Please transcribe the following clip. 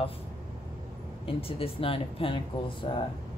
Into this Nine of Pentacles.